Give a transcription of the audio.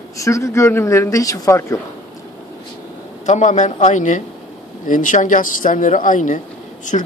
Sürgü görünümlerinde hiçbir fark yok. Tamamen aynı. Nişangah sistemleri aynı. Sürgü.